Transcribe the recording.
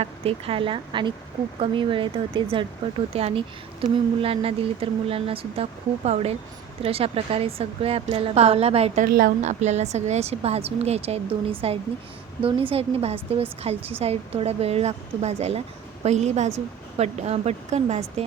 लागते खायला आणि खूप कमी वेळेत होते, झटपट होते आणि तुम्ही मुलांना दिली तर मुलांनासुद्धा खूप आवडेल. तर अशा प्रकारे सगळे आपल्याला पावला बॅटर लावून आपल्याला सगळे असे भाजून घ्यायचे आहेत दोन्ही साईडनी. दोन्ही साईडनी भाजते वेळेस खालची साईड थोडा वेळ लागतो भाजायला, पहिली बाजू पटकन भाजते.